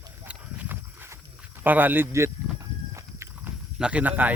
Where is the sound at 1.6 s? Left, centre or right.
Right.